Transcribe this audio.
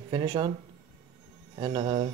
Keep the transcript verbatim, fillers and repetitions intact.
Finish on, and uh,